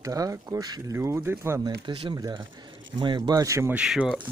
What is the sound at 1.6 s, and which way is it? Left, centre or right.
Speech, right.